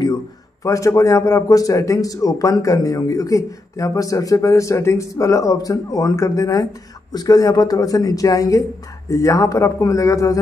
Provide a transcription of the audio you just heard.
First of all यहाँ पर आपको सेटिंग्स ओपन करनी होंगी। ओके, तो यहाँ पर सबसे पहले सेटिंग्स वाला ऑप्शन ऑन कर देना है। उसके बाद यहाँ पर थोड़ा सा नीचे आएंगे, यहाँ पर आपको मिलेगा थोड़ा सा।